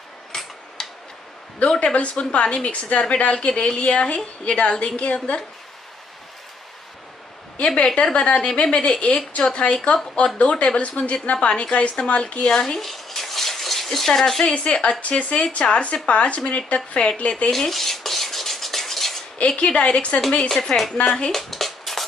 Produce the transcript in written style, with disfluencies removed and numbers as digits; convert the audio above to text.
2 tablespoon पानी mixer jar में डाल के ले लिया है, ये डाल देंगे अंदर। ये बैटर बनाने में मैंने 1/4 कप और 2 टेबलस्पून जितना पानी का इस्तेमाल किया है। इस तरह से इसे अच्छे से 4 से 5 मिनट तक फेंट लेते हैं। एक ही डायरेक्शन में इसे फेंटना है।